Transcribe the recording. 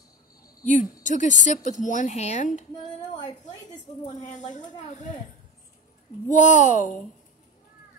You took a sip with one hand? No, I played this with one hand. Like, look how good. Whoa.